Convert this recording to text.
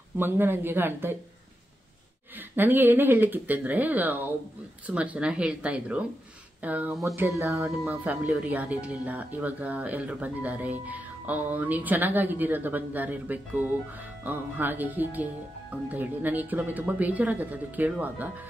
ಮಂಗನಂಗೆ ಕಾಣ್ತಾ. ನನಗೆ ಏನೇ ಹೇಳಲಿಕ್ಕಿತ್ತಂದರೆ, ಸುಮಾರು ಜನ ಹೇಳ್ತಾ ಇದ್ರು, ಮೊದಲೆಲ್ಲ ನಿಮ್ಮ ಫ್ಯಾಮಿಲಿಯವರು ಯಾರು ಇರಲಿಲ್ಲ, ಇವಾಗ ಎಲ್ಲರೂ ಬಂದಿದ್ದಾರೆ, ನೀವು ಚೆನ್ನಾಗಾಗಿದ್ದೀರ ಅಂತ ಬಂದಿದ್ದಾರೆ ಇರಬೇಕು, ಹಾಗೆ ಹೀಗೆ ಅಂತ ಹೇಳಿ. ನನಗೆ ಕೆಲವೊಮ್ಮೆ ತುಂಬ ಬೇಜಾರಾಗುತ್ತೆ ಅದು ಕೇಳುವಾಗ.